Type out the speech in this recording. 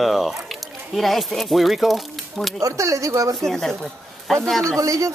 Mira, este es. Muy rico. Muy rico. Ahorita le digo, a ver qué dice. Pues. ¿Cuántos son los bolillos?